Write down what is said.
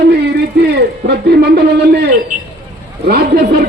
ಈ ರೀತಿ ಪ್ರತಿ ಮಂಡಲದಲ್ಲಿ ರಾಜ್ಯ ಸರ್ಕಾರ.